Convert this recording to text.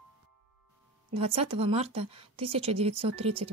20 марта 1938